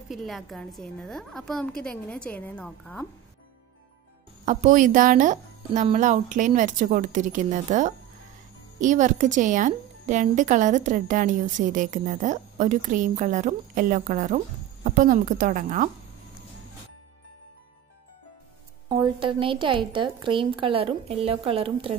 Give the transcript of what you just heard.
ഫില്ലാക്കുകയാണ് ചെയ്യുന്നത്. അപ്പോൾ നമുക്കിതെങ്ങനെയാണ് ചെയ്യുന്നത് നോക്കാം. അപ്പോൾ ഇതാണ് നമ്മൾ ഔട്ട്ലൈൻ വരച്ച് കൊടുത്തിരിക്കുന്നത്. ഈ വർക്ക് ചെയ്യാൻ രണ്ട് കളർ ത്രെഡാണ് യൂസ് ചെയ്തേക്കുന്നത്, ഒരു ക്രീം കളറും യെല്ലോ കളറും. അപ്പോൾ നമുക്ക് തുടങ്ങാം. ഓൾട്ടർനേറ്റ് ആയിട്ട് ക്രീം കളറും യെല്ലോ കളറും ത്രെഡ്.